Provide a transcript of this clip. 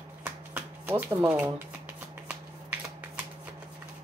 What's the moon?